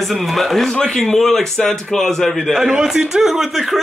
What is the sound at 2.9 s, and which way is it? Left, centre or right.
Speech, centre.